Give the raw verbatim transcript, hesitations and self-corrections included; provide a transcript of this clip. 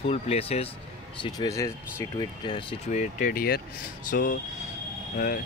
Places situated situate, uh, situated here. So uh,